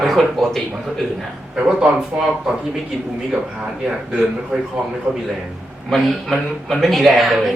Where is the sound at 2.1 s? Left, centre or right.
Centre.